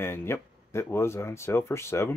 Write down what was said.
And yep, it was on sale for 7.